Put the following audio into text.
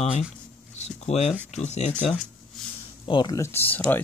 Square 2 theta, or let's write.